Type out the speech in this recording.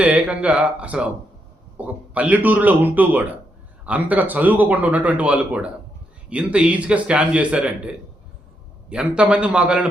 ఏకంగా అసలు ఒక పల్లెటూరులో ఉంటూ కూడా అంతగా చదువుకోకుండా ఉన్నటువంటి వాళ్ళు కూడా ఇంత ఈజీగా స్కామ్ చేశారంటే ఎంతమంది మగాళ్ళని.